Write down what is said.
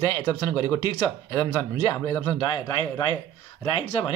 चाहिँ एजम्सन गरेको ठिक छ, एजम्सन हुन्छ हाम्रो एजम्सन राइट छ भने।